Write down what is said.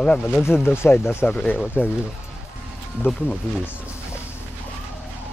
Vabbè, ma non sei da Sanremo, cioè, dopo non ti visto.